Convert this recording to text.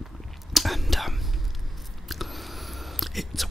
And it's